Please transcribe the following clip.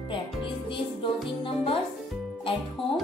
Practice these dosing numbers at home.